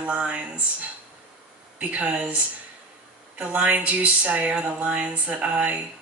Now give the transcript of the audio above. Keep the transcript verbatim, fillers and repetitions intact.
Lines, because the lines you say are the lines that I